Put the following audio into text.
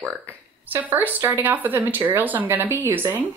Work. So first, starting off with the materials I'm gonna be using.